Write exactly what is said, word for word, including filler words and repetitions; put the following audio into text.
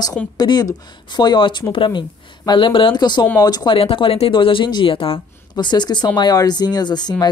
Comprido, foi ótimo pra mim. Mas lembrando que eu sou um molde quarenta a quarenta e dois hoje em dia, tá? Vocês que são maiorzinhas, assim, mais